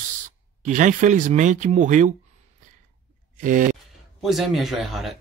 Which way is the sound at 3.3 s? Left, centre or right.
Right.